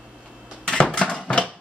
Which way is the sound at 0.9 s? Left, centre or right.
Left.